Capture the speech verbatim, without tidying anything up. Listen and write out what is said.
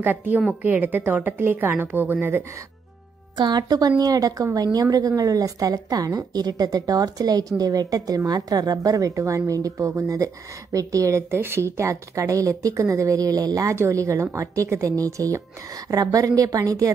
കത്തിയുമൊക്കെ എടുത്ത് തോട്ടത്തിലേക്കാണ് പോകുന്നത്. കാട്ടുപന്നിയടക്കം വന്യമൃഗങ്ങളുള്ള സ്ഥലത്താണ് ഇരുട്ടത്ത് ടോർച്ച് ലൈറ്റിന്റെ വെട്ടത്തിൽ മാത്രം റബ്ബർ വെട്ടുവാൻ വേണ്ടി പോകുന്നത്. വെട്ടിയെടുത്ത് ഷീറ്റാക്കി കടയിലെത്തിക്കുന്നത് വരെയുള്ള എല്ലാ ജോലികളും ഒറ്റയ്ക്ക് തന്നെ ചെയ്യും. റബ്ബറിന്റെ പണി.